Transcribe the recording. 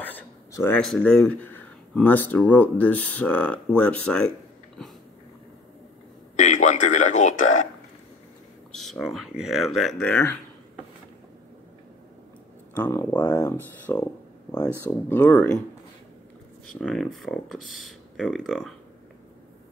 So actually they must have wrote this website. El guante de la gota. So you have that there. I don't know why it's so blurry. It's not in focus. There we go.